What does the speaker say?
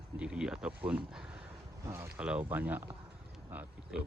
Diri ataupun kalau banyak kita.